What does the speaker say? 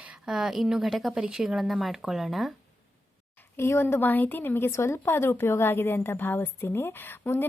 ಇನ್ನು ಘಟಕ ಪರೀಕ್ಷೆಗಳನ್ನು ಮಾಡ್ಕೊಳ್ಳೋಣ. ಈ ಒಂದು ಮಾಹಿತಿ ನಿಮಗೆ ಸ್ವಲ್ಪ ಆದರೂ ಉಪಯೋಗ ಆಗಿದೆ ಅಂತ ಭಾವಿಸ್ತೀನಿ. ಮುಂದಿನ.